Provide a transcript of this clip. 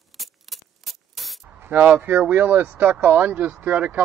Now if your wheel is stuck on, just thread a couple